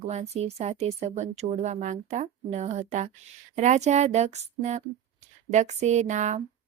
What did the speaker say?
ભગવાન શિવ સાથે સંબંધ જોડવા માંગતા ન હતા. રાજા દક્ષે ના.